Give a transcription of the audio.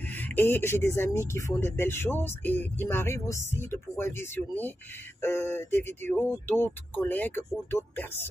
Et j'ai des amis qui font des belles choses et il m'arrive aussi de pouvoir visionner des vidéos d'autres collègues ou d'autres personnes.